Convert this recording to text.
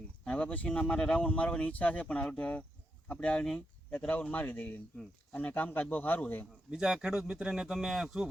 હવે પછીના મારે રાઉન્ડ મારવાની ઈચ્છા છે, પણ આપણે આની એક રાઉન્ડ મારી દઈએ અને કામકાજ બહુ સારું છે. બીજા ખેડૂત મિત્રને તમે શું